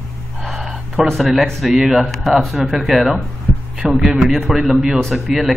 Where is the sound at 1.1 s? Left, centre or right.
Centre.